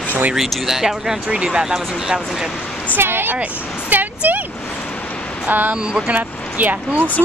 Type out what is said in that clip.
Can we redo that? Yeah, we're going to have to redo that. That wasn't good. Take All right. 17. We're going to, yeah. Who?